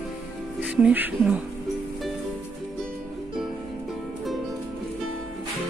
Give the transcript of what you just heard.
Смешно.